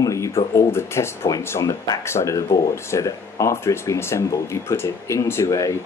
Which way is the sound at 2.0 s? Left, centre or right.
Left.